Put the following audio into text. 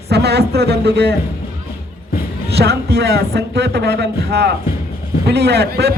ಸಮವಸ್ತ್ರದೊಂದಿಗೆ ಶಾಂತಿಯ ಸಂಕೇತವಾದಂತಹ ಬಿಳಿಯ ಟೋಪಿ.